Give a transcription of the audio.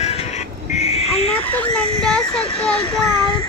അതിനകത്ത് മെന്റോസ് ഇട്ട്.